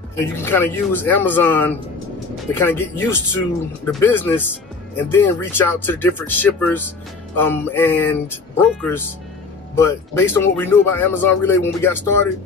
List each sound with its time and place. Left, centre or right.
0.1 s speech: centre